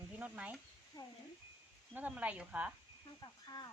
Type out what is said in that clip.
พี่นุชไหม เห็น นุชทำอะไรอยู่คะ ทำกับข้าว